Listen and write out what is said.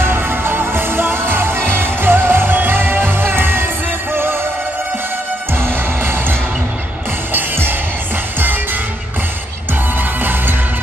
I become invisible.